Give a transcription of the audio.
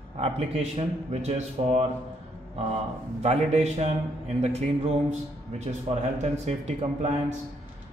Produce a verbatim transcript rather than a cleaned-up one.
Application, which is for uh, validation in the clean rooms, which is for health and safety compliance.